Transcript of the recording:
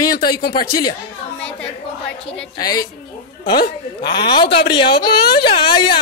Comenta e compartilha. Comenta e compartilha, ativa o sininho. Hã? Ah, o Gabriel manja! Ai,